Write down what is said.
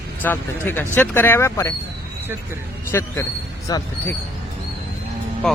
चालतंय, ठीक आहे. शेतकरी आहे, व्यापारी आहे? शेतकरी. शेतकरी. चालतंय, ठीक. पाहू.